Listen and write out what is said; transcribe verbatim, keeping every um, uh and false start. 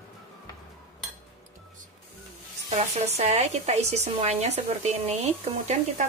Setelah selesai, kita isi semuanya seperti ini. Kemudian kita